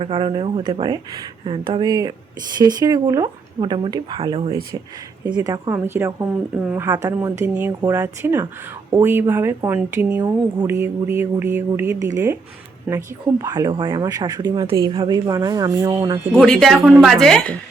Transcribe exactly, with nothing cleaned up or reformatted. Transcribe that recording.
কারণেও হতে পারে। তবে শেষেরগুলো মোটামুটি ভালো হয়েছে। এই যে দেখো আমি কীরকম হাতার মধ্যে নিয়ে ঘোরাচ্ছি না, ওইভাবে কন্টিনিউ ঘুরিয়ে ঘুরিয়ে ঘুরিয়ে ঘুরিয়ে দিলে নাকি খুব ভালো হয়। আমার শাশুড়ি মা তো এইভাবেই বানায়, আমিও ওনাকে ঘড়িতে এখন বাজে।